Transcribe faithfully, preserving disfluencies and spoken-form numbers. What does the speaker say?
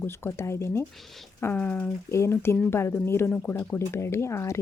ಮುಗಿಸ್ಕೊತಾ ಇದ್ದೀನಿ. ಏನು ತಿನ್ನಬಾರ್ದು, ನೀರೂ ಕೂಡ ಕುಡಿಬೇಡಿ. ಆ.